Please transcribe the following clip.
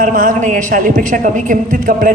महाग नाही आहे, शालीपेक्षा कमी किमतीत कपडे.